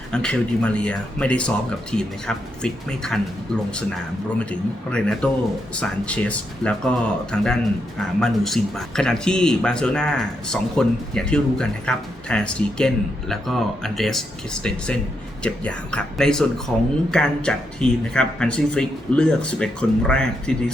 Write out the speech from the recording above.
อังเคลดิมาเรียไม่ได้ซ้อมกับทีมนะครับ ฟิตไม่ทันลงสนาม รวมไปถึงเรนาโตซานเชส แล้วก็ทางด้านมานูซินบาขณะที่บาร์เซโลนา2คนอย่างที่รู้กันนะครับแทร์สตีเกนแล้วก็อันเดรสคริสเตนเซนเจ็บยาวครับ ในส่วนของการจัดทีมนะครับฮันซี่ฟลิกเลือก 11 คนแรกที่ได้